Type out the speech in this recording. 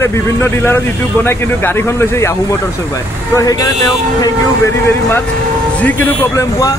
বিভিন্ন ডিলাৰত ইউটিউব বনাই, কিন্তু গাড়ীখন লৈছে য়াহু মটৰ্ছৰ পৰাই। তো সেইকাৰণে তেওঁক thank you very very much. যিকোনো প্ৰব্লেম পোৱা।